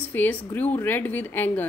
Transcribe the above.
Face grew red with anger.